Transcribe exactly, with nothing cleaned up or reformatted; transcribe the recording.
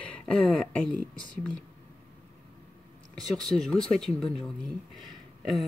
Euh, elle est sublime. Sur ce, je vous souhaite une bonne journée. Euh,